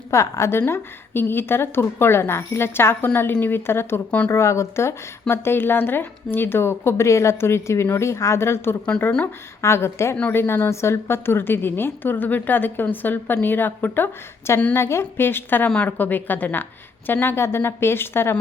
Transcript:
ಅದನ್ನು ಹಿಂಗೆ ಈ ಥರ ತುರ್ಕೊಳ್ಳೋಣ. ಇಲ್ಲ ಚಾಕುನಲ್ಲಿ ನೀವು ಈ ಥರ ತುರ್ಕೊಂಡ್ರೂ ಆಗುತ್ತೆ, ಮತ್ತು ಇಲ್ಲಾಂದರೆ ಇದು ಕೊಬ್ಬರಿ ಎಲ್ಲ ತುರಿತೀವಿ ನೋಡಿ, ಅದ್ರಲ್ಲಿ ತುರ್ಕೊಂಡ್ರೂ ಆಗುತ್ತೆ. ನೋಡಿ, ನಾನು ಒಂದು ಸ್ವಲ್ಪ ತುರಿದಿದ್ದೀನಿ. ತುರಿದ್ಬಿಟ್ಟು ಅದಕ್ಕೆ ಒಂದು ಸ್ವಲ್ಪ ನೀರು ಹಾಕ್ಬಿಟ್ಟು ಚೆನ್ನಾಗೆ ಪೇಸ್ಟ್ ಥರ ಮಾಡ್ಕೋಬೇಕು. ಅದನ್ನು ಚೆನ್ನಾಗಿ ಪೇಸ್ಟ್ ಥರ.